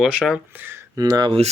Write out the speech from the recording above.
Боша на.